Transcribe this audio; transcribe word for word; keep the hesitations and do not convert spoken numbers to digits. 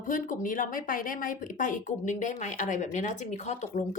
เพื่อนกลุ่มนี้เราไม่ไปได้ไหมไปอีกกลุ่มหนึ่งได้ไหมอะไรแบบนี้น่าจะมีข้อตกลง